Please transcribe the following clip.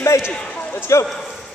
Major. Let's go.